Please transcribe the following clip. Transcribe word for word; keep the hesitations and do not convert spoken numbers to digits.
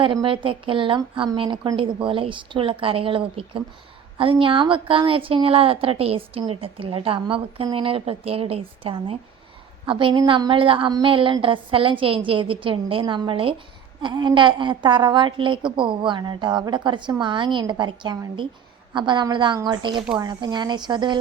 വരുമ്പോഴത്തേക്കെല്ലാം അമ്മേനെ കൊണ്ട് ഇതുപോലെ ഇഷ്ടമുള്ള കറികൾ വെപ്പിക്കും. അത് ഞാൻ വെക്കാമെന്ന് വെച്ച് കഴിഞ്ഞാൽ അതത്ര ടേസ്റ്റും കിട്ടത്തില്ല കേട്ടോ. അമ്മ വെക്കുന്നതിനൊരു പ്രത്യേക ടേസ്റ്റാണ്. അപ്പോൾ ഇനി നമ്മൾ അമ്മയെല്ലാം ഡ്രസ്സെല്ലാം ചേഞ്ച് ചെയ്തിട്ടുണ്ട്. നമ്മൾ എന്റെ തറവാട്ടിലേക്ക് പോവുകയാണ് കേട്ടോ. അവിടെ കുറച്ച് മാങ്ങയുണ്ട് പറിക്കാൻ വേണ്ടി. അപ്പോൾ നമ്മളിത് അങ്ങോട്ടേക്ക് പോവുകയാണ്. അപ്പോൾ ഞാൻ യശോദ.